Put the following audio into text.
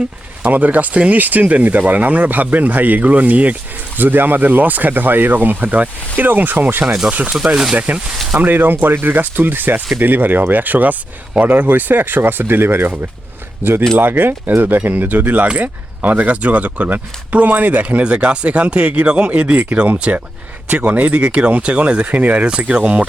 আমাদের কাছ থেকে নিশ্চিন্তে নিতে পারেন। আপনারা ভাববেন ভাই এগুলো নিয়ে যদি আমাদের লস খেতে হয়, এরকম খেতে হয়, এরকম সমস্যা নাই। দর্শক শ্রোতা, এই যে দেখেন আমরা এরকম কোয়ালিটির গাছ তুলতেছি, আজকে ডেলিভারি হবে। 100 গাছ অর্ডার হয়েছে, 100 গাছের ডেলিভারি হবে। যদি লাগে, এই যে দেখেন, যদি লাগে আমাদের কাছে যোগাযোগ করবেন। প্রমাণই দেখেন, এই যে গাছ এখান থেকে কীরকম, এদিকে কীরকম চেকন, এইদিকে কীরকম চেকন, এই যে ফেনি বাইরে হচ্ছে কীরকম মোটা।